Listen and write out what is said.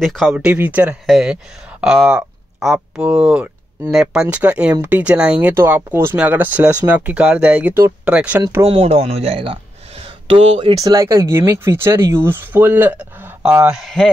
दिखावटी feature है। आप पंच का AMT चलाएंगे तो आपको उसमें अगर स्लश में आपकी कार जाएगी तो traction pro mode on हो जाएगा। तो it's like a gimmick feature, useful है।